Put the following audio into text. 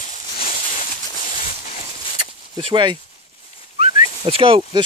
This way. Let's go. This